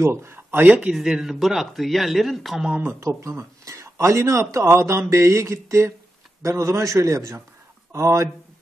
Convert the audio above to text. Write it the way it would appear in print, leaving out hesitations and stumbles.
Yol. Ayak izlerini bıraktığı yerlerin tamamı, toplamı. Ali ne yaptı? A'dan B'ye gitti. Ben o zaman şöyle yapacağım. A.